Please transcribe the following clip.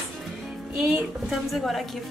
E estamos agora aqui a